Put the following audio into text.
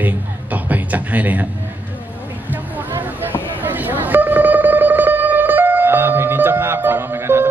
ลงต่อไปจัดให้เลยฮะ เพลงนี้เจ้าภาพขอมาเหมือนกันนะ